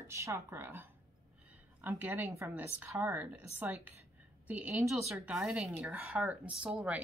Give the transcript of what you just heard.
Chakra. I'm getting from this card. It's like the angels are guiding your heart and soul right